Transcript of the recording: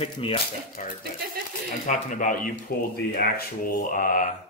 Picked me up that card, but I'm talking about you pulled the actual.